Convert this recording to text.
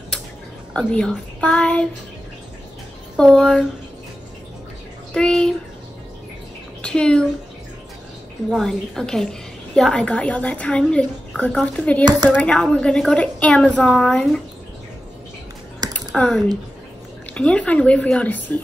I'll be y'all 5, 4, 3, 2, 1. Okay, y'all, I got y'all that time to click off the video. So right now we're gonna go to Amazon. I need to find a way for y'all to see.